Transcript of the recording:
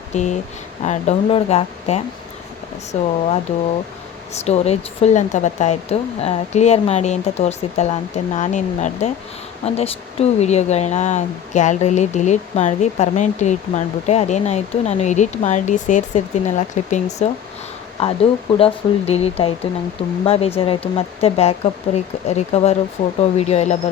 ಡೌನ್ಲೋಡ್ಗೆ ಹಾಕಿದೆ. ಸೊ ಅದು storage full ಅಂತ ಬರ್ತಾಯಿತ್ತು. ಕ್ಲಿಯರ್ ಮಾಡಿ ಅಂತ ತೋರಿಸ್ತಿತ್ತಲ್ಲ ಅಂತ ನಾನೇನು ಮಾಡಿದೆ, ಒಂದಷ್ಟು ವೀಡಿಯೋಗಳನ್ನ ಗ್ಯಾಲ್ರಿಲಿ ಡಿಲೀಟ್ ಮಾಡಿ ಪರ್ಮನೆಂಟ್ ಡಿಲೀಟ್ ಮಾಡಿಬಿಟ್ಟೆ. ಅದೇನಾಯಿತು, ನಾನು ಎಡಿಟ್ ಮಾಡಿ ಸೇರಿಸಿರ್ತೀನಲ್ಲ ಕ್ಲಿಪ್ಪಿಂಗ್ಸು, ಅದು ಕೂಡ ಫುಲ್ ಡಿಲೀಟ್ ಆಯಿತು. ನಂಗೆ ತುಂಬ ಬೇಜಾರಾಯಿತು. ಮತ್ತು backup recover photo video ಎಲ್ಲ.